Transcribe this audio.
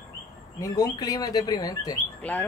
Ningún clima es deprimente. Claro.